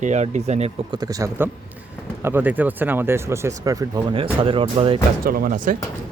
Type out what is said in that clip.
KR ডিজাইনের পক্ষ থেকে স্বাগতম। আপনারা দেখতে পাচ্ছেন আমাদের 1600 স্কোয়ার ফিট ভবনের ছাদের রড বাঁধাই কাজ চলমান আছে।